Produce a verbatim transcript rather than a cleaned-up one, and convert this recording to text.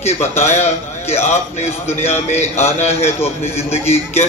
के बताया कि आपने इस दुनिया में आना है तो अपनी ज़िंदगी कैसे।